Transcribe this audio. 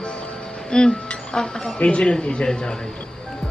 Ako. KJ lang, KJ lang sa akin.